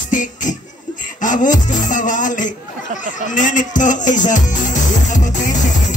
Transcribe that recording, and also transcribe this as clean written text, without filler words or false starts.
Stick. Abus ku pabalik. Nani to isa.